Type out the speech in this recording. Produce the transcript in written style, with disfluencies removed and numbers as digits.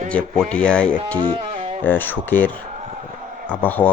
যে পটিয়ায় একটি শোকের আবহাওয়া।